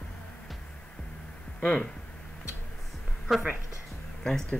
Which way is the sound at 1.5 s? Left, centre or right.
Left.